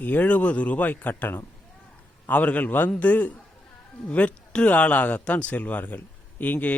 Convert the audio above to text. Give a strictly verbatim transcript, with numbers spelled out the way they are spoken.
எழுபது ரூபாய் கட்டணம். அவர்கள் வந்து வெற்று ஆளாகத்தான் செல்வார்கள். இங்கே.